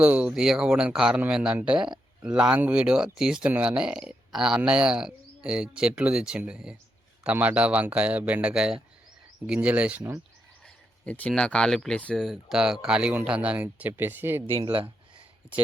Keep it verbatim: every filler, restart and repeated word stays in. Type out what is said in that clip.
తీయకపోవడానికి కారణం ఏంటంటే long video తీస్తున్నా కానీ ఆ అన్నయ్య చెట్లు తెచ్చిండు. టమాటా, వంకాయ, బెండకాయ గింజలు వేసినాం. చిన్న ఖాళీ ప్లేస్ ఖాళీగా ఉంటుందని చెప్పేసి దీంట్లో.